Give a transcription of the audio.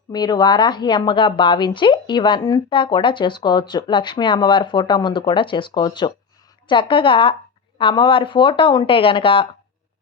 మీరు వారాహి అమ్మగా భావించి ఇవంతా కూడా చేసుకోవచ్చు. లక్ష్మీ అమ్మవారి ఫోటో ముందు కూడా చేసుకోవచ్చు. చక్కగా అమ్మవారి ఫోటో ఉంటే గనక.